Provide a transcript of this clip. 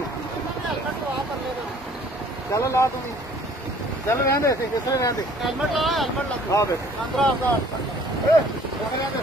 چل لا توں وی۔ چل رہن دے، اس طرح رہن دے۔ ہیلمٹ لا، ہیلمٹ لا۔ آ ویکھ۔ اندر آ۔ اے، رہن دے۔